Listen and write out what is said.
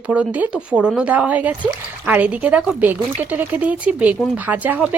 ফোড়ন দিয়ে, তো ফোড়নও দেওয়া হয়ে গেছে। আর এদিকে দেখো বেগুন কেটে রেখে দিয়েছি, বেগুন ভাজা হবে।